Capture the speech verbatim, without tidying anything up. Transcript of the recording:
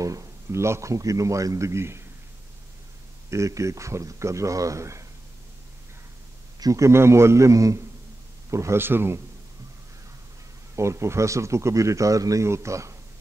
और लाखों की नुमाइंदगी एक एक फ़र्द कर रहा है। चूँकि मैं मुअल्लिम हूँ, प्रोफेसर हूँ, और प्रोफेसर तो कभी रिटायर नहीं होता।